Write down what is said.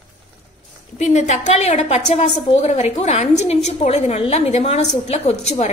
இப்போ இந்த தக்காளியோட பச்சை வாசம் போகிற வரைக்கும் ஒரு 5 நிமிஷம் போல இது நல்லா மிதமான சூட்டில் கொதிச்சு வர.